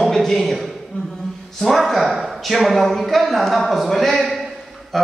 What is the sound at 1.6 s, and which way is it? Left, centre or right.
A woman's voice, centre.